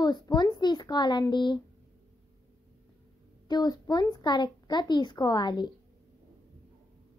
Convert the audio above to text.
2 spoons తీసుకోవాలండి. 2 spoons కరెక్ట్గా తీసుకోవాలి.